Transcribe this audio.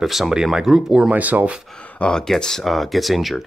If somebody in my group or myself gets injured.